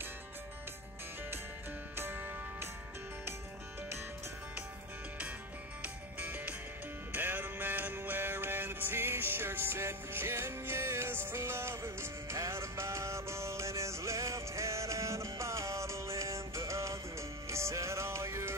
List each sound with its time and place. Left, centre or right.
2.0 s music: right
5.8 s music: right